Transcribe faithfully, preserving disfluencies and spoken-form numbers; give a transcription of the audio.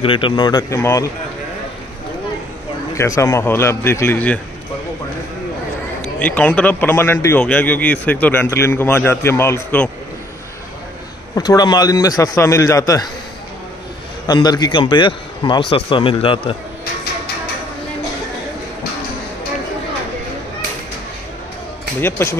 Greater Noida के mall कैसा माहौल है आप देख लीजिए। ये काउंटर अब परमानेंट ही हो गया, क्योंकि इससे एक तो रेंटल इनकम आ जाती है मॉल्स को, और थोड़ा माल इनमें सस्ता मिल जाता है, अंदर की कंपेयर माल सस्ता मिल जाता है। भैया पश्मीना।